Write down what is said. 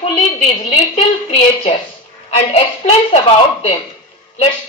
These little creatures and explains about them. Let's